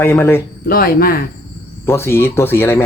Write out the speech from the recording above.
มาเลย ลอยมา ตัวสีอะไรแม่